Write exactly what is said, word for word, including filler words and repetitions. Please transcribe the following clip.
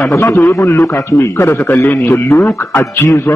Not to even look at me. Kada su kalle ni. To look at Jesus.